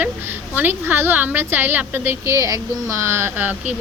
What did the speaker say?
অনেক ভালো। আমরা চাইলে আপনাদেরকে একদম কি।